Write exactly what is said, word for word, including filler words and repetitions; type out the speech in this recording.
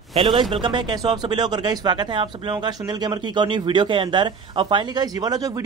Hello guys, welcome back. कैसे हो आप सभी लोग? और गाइस स्वागत है आप सब लोगों का सुनील गेमर की एक और न्यू वीडियो के अंदर। और फाइनली गाइस ये वाला जो वीडियो।